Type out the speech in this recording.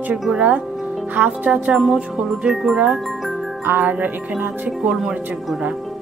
গুঁড়া, হাফ চা চামচ হলুদের গুঁড়া, আর এখানে আছে গোলমরিচের গুঁড়া।